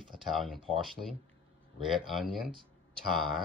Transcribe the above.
Italian parsley, red onions, thyme.